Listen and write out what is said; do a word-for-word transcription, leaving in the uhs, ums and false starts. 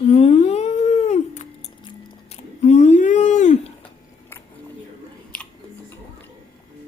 Mmm. Mmm.